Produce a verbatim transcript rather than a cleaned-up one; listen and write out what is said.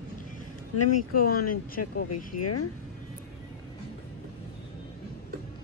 Let me go on and check over here.